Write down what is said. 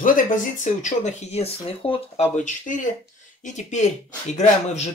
В этой позиции у черных единственный ход АБ4. И теперь играем FG.